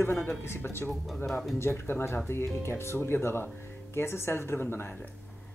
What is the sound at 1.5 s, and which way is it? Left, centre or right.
Speech, left.